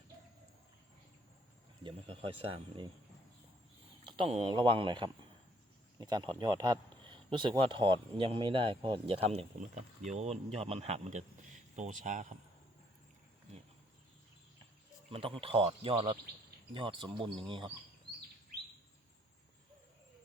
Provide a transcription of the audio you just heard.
เดี๋ยวมันค่อยๆสร้างมันเอง ต้องระวังหน่อยครับ ในการถอดยอดถ้ารู้สึกว่าถอดยังไม่ได้ก็อย่าทำอย่างผมนะครับ เดี๋ยวยอดมันหักมันจะโตช้าครับ นี่ มันต้องถอดยอดแล้ว ยอดสมบูรณ์อย่างนี้ครับ